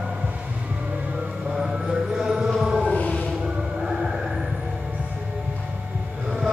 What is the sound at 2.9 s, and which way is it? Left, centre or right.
Music, left.